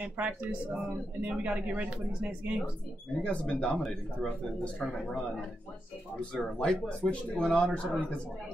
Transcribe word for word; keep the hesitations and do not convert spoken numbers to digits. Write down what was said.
In practice, um, and then we got to get ready for these next games. You guys have been dominating throughout the, this tournament run. Was there a light switch that went on or something? Because